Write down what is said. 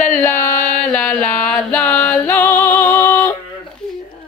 La la la la la.